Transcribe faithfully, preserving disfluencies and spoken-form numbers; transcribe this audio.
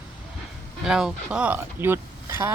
เราก็หยุดค่ะ